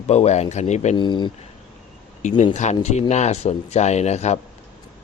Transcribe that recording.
Van คันนี้เป็น อีกหนึ่งคันที่น่าสนใจนะครับ